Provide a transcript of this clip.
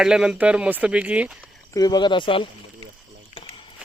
काढल्यानंतर मस्तपैकी तुम्ही बघत असाल.